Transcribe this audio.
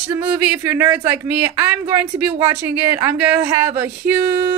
The movie if you're nerds like me. I'm going to be watching it. I'm going to have a huge